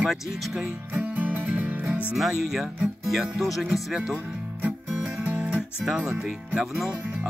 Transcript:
Водичкой. Знаю я, я тоже не святой. Стала ты давно.